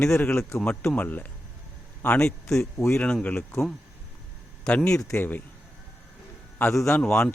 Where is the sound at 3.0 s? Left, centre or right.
Centre.